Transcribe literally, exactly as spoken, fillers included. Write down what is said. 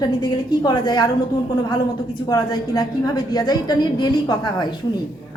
নিতে গেলে কি করা যায়, আরও নতুন কোনো ভালো মতো কিছু করা যায় কিনা, কীভাবে দেওয়া যায়, এটা নিয়ে ডেলি কথা হয়, শুনি।